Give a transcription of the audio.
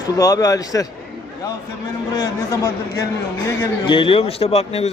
Bulduk abi, hayırlı işler. Ya sen benim buraya ne zamandır gelmiyorsun? Niye gelmiyorsun? Geliyorum işte, bak ne güzel.